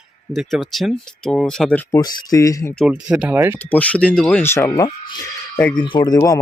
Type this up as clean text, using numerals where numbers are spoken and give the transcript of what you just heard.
দেখতে পাচ্ছেন। তো ছাদের প্রস্তুতি চলতেছে ঢালাইয়ের। তো পরশু দিন দেবো ইনশাআল্লাহ, একদিন পরে দেবো।